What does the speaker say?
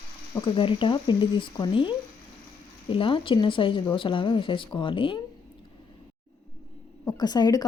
ఒక గరిట పిండి తీసుకొని ఇలా చిన్న సైజు దోశలాగా వేసేసుకోవాలి. ఒక సైడ్.